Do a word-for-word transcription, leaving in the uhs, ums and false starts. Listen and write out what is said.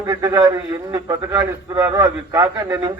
రెడ్డి గారు ఎన్ని పథకాలు ఇస్తున్నారో అవి కాక నేను ఇంకా.